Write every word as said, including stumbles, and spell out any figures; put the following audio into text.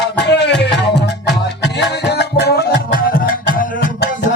அவன் கார்மேகம் போல வர கருப்பசாமி.